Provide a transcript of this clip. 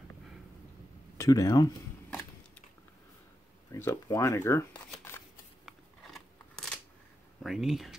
Two down. Brings up Wynegar. Rainey.